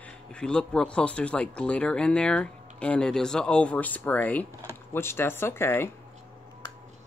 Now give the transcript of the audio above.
If you look real close, there's like glitter in there, and it is an overspray, which that's okay.